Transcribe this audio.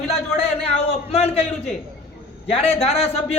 મહિલા જોડે એને આવું અપમાન કર્યું છે. જ્યારે ધારાસભ્ય.